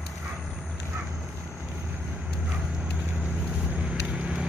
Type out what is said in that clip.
(no speech)